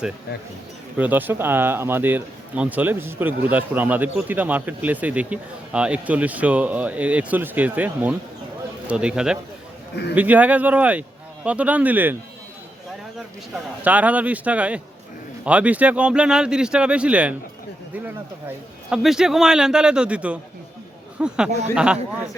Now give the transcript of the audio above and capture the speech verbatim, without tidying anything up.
প্রিয় দর্শক, আহ, আমাদের অঞ্চলে বিশেষ করে গুরুদাসপুর আমাদের প্রতিটা মার্কেট প্লেসেই দেখি একচল্লিশশো একচল্লিশ কেজিতে মন। তো দেখা যাক বিক্রি হয়ে গেছে। বড় ভাই, কত টান দিলেন? চার হাজার বিশ টাকা। এ, হয় বিশ টাকা কমপ্লেন, আর তিরিশ টাকা বেশি নেন। দিল না তো ভাই। আর বিশ টাকা কমাইলেন তাহলে তো দিত।